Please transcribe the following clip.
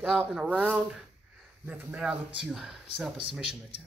Out and around. And then from there, I look to set up a submission attempt.